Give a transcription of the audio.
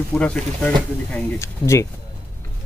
पूरा सेटिस्फाई करके दिखाएंगे। जी।